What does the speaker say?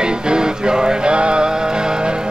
To join us.